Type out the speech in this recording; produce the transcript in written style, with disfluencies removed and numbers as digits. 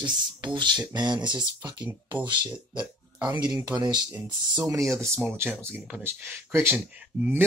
Just bullshit, man. It's just fucking bullshit that I'm getting punished and so many other smaller channels are getting punished. Correction,